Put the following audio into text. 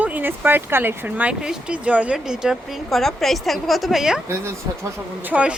Inspired collection, micro stitch georgette, digital print করা। Price থাকবে কত ভাইয়া? 650।